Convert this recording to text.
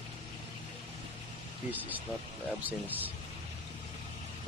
Peace is not the absence.